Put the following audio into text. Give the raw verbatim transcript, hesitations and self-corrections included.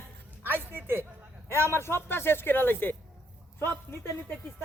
আইস নিতে। হ্যাঁ, আমার সবটা শেষ করে লাইছে, সব নিতে নিতে কিস্তা।